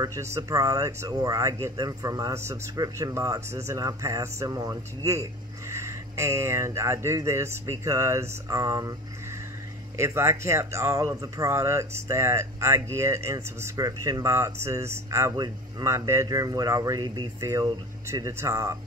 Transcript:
Purchase the products or I get them from my subscription boxes and I pass them on to you. And I do this because if I kept all of the products that I get in subscription boxes, my bedroom would already be filled to the top.